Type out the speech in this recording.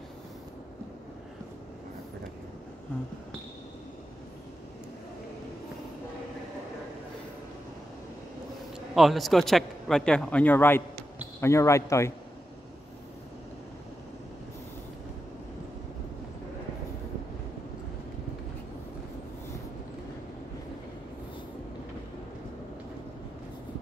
Oh, let's go check right there on your right. On your right, Toy.